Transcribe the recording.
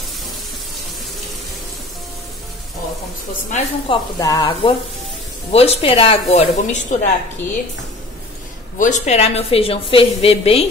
Ó, como se fosse mais um copo d'água. Vou esperar agora, vou misturar aqui. Vou esperar meu feijão ferver bem.